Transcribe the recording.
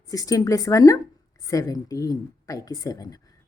16 + 1 17, పైకి 7.